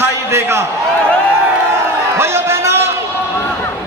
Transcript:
दिखाई देगा। भाइयों बहनों।